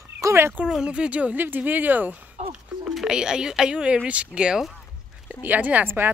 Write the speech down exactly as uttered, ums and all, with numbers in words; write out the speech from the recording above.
Kúrò kúrò ní video, leave the video. Oh, are you, are you, are you a rich girl? I didn't aspire.